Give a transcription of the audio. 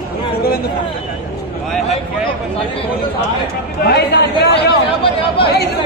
भाई।